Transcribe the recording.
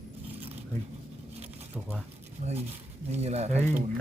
เฮ้ย สุกว่ะ เฮ้ย นี่แหละ เฮ้ย ไข่ตุ๋น